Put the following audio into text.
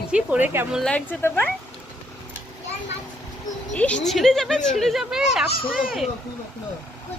কি পরে কেমন লাগছে তোমার? ইস, ছিঁড়ে যাবে, ছিঁড়ে যাবে, আস্তে।